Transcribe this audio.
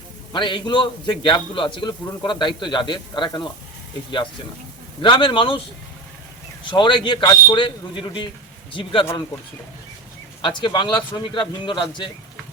মানে এইগুলো যে গ্যাপগুলো আছে, এগুলো পূরণ করার দায়িত্ব যাদের, তারা কেন এগিয়ে আসছে না? গ্রামের মানুষ শহরে গিয়ে কাজ করে রুজি রুটি জীবিকা ধারণ করছিল। আজকে বাংলার শ্রমিকরা ভিন্ন রাজ্যে।